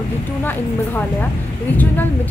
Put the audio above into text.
Vituna in Meghalaya, Regional.